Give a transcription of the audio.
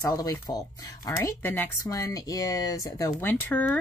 All the way full. All right, the next one is the Winter.